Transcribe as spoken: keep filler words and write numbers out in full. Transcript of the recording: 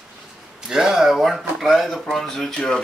Yeah, I want to try the prawns which you have.